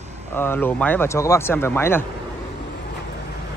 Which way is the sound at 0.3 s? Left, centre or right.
Centre.